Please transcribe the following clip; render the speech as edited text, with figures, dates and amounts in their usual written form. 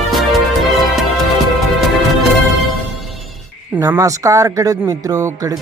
નમસ્કાર ખેડૂત મિત્રો, ખેડૂત.